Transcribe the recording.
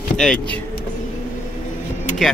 1.